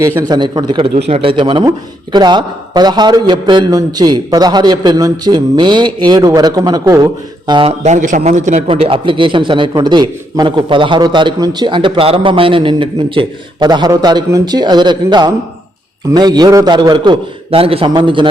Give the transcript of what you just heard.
Applications అనేటువంటిది ఇక్కడ చూసినట్లయితే మనము ఇక్కడ 16 ఏప్రిల్ నుంచి మే 7 వరకు మనకు దానికి సంబంధించినటువంటి అప్లికేషన్స్ అనేటువంటిది మనకు 16వ తారీఖు నుంచి, అంటే ప్రారంభమైన నిన్నటి నుంచి 16వ తారీఖు నుంచి అదే రకంగా మే 7వ తారీఖు వరకు దానికి సంబంధించిన.